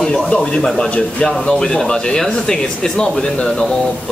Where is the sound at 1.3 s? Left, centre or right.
Centre.